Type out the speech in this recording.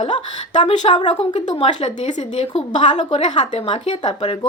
তো আমি সব রকম কিন্তু মশলা দিয়েছি, দিয়ে খুব ভালো করে হাতে মাখিয়ে তারপরে।